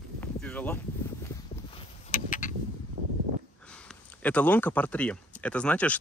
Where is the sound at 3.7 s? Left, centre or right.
Centre.